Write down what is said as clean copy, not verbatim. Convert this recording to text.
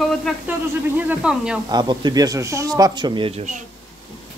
Koło traktoru, żebyś nie zapomniał. A bo ty bierzesz, z babcią jedziesz.